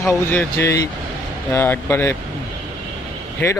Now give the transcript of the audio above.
হাউজের যেই একবারে হেড।